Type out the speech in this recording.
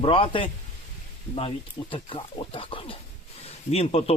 Брати. Навіть отака, отак от. Він потім.